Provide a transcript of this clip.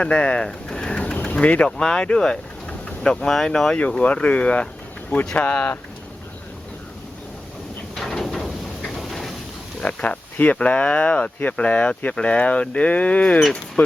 แน่ มีดอกไม้ด้วย ดอกไม้น้อยอยู่หัวเรือ บูชา นะครับ เทียบแล้วเทียบแล้วเทียบแล้วดื้อ